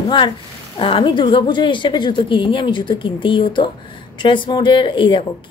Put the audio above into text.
আর আমি দুর্গাপুজো হিসেবে জুতো কিনিনি, আমি জুতো কিনতেই হতো। ট্রেস মোডের এই দেখো।